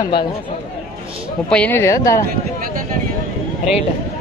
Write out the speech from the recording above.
బాగా 38 కదా ధర రేట్.